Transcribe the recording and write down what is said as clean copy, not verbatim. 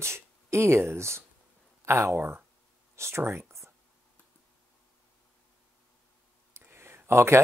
Is our strength. Okay.